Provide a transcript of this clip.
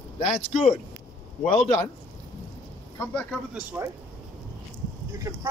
That's good. Well done. Come back over this way. You can.